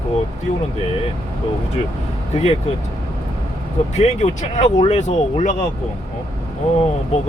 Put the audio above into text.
그거 띄우는데 그 우주 그게 그 비행기 쭉 올려서 올라가고 뭐.